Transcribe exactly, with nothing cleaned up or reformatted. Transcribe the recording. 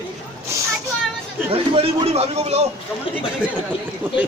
घर की बड़ी बूढ़ी भाभी को बुलाओ।